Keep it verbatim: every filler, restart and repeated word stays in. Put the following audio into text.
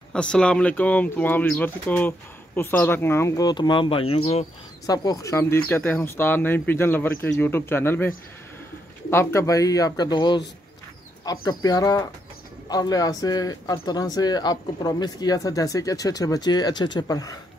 अस्सलाम वालेकुम तमाम व्यूअर्स को, उस्ताद अकनाम को, तमाम भाइयों को, सबको खुशामदीद कहते हैं उस्ताद नईम पिजन लवर के यूट्यूब चैनल में। आपका भाई, आपका दोस्त, आपका प्यारा हर लिहाज से, हर तरह से आपको प्रॉमिस किया था जैसे कि अच्छे अच्छे बच्चे, अच्छे अच्छे पर।